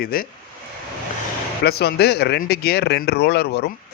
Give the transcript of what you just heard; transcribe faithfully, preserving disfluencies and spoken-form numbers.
இது. ப்ளஸ் வந்து ரெண்டு கியர், ரெண்டு ரோலர் வரும்.